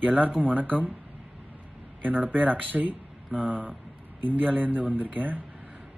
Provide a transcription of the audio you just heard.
எல்லாருக்கும் வணக்கம். என்னோட பேர் அக்ஷய். நான் இந்தியாவிலேருந்து வந்திருக்கேன்.